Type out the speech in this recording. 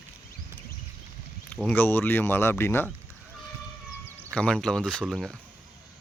உங்கள் ஊர்லேயும் மழை அப்படின்னா கமெண்ட்டில் வந்து சொல்லுங்கள்.